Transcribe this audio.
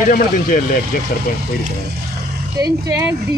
कितें म्हण तेंचे येयल्ले एग्जॅक्ट सरपंच पयलीं सगळें? तेंचे.